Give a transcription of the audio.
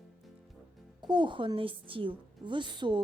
Кухонний стіл високий.